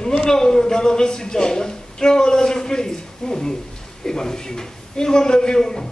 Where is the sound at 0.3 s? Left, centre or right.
Centre.